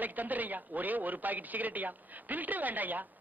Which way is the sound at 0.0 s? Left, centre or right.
Right.